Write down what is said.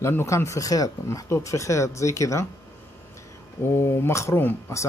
لأنه كان في خيط محطوط في خيط زي كذا ومخروم.